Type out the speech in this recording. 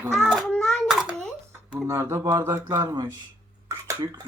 Aa, bunlar nedir? Bunlar da bardaklarmış. Küçük.